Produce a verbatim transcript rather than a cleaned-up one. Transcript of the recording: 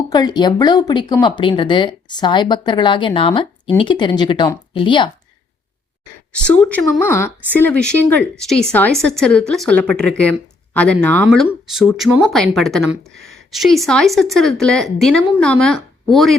பூக்கள் எவ்வளவு பிடிக்கும் அப்படின்றது சாய் பக்தர்களாகிய நாம இன்னைக்கு தெரிஞ்சுக்கிட்டோம் இல்லையா? சூட்சுமமா சில விஷயங்கள் ஸ்ரீ சாய் சச்சரிதத்துல சொல்லப்பட்டிருக்கு. அதை நாமளும் சூட்சுமமா பயன்படுத்தணும். ஸ்ரீ சாய் சச்சரிதத்துல தினமும் நாம ஓரிரு.